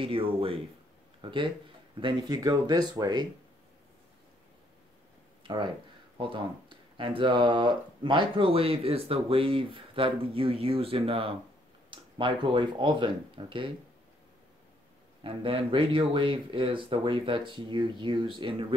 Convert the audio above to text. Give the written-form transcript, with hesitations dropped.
Radio wave, okay? And then if you go this way, all right, hold on. And microwave is the wave that you use in a microwave oven, okay? And then radio wave is the wave that you use in